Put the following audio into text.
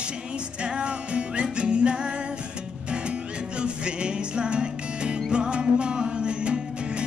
Chased out with a knife, with a face like Bob Marley.